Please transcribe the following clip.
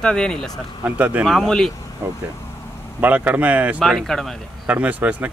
ಅದೇನಿಲ್ಲ sir. ಅಂಥದ್ದೇನು? ಮಾಮೂಲಿ. Okay, ಭಾಳ ಕಡಿಮೆ. ಭಾಳ ಕಡಿಮೆ ಇದೆ. ಕಡಿಮೆ ಸ್ಪೇಸ್ನ.